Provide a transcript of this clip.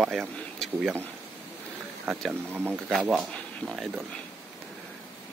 Ayan, si Kuyang. At yan, mga manggagawa, oh, mga idol.